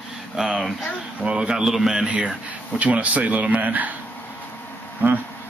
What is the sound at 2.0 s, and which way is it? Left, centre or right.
Speech, right.